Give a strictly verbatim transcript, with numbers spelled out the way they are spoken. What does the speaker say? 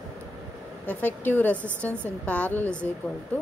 Effective resistance in parallel is equal to.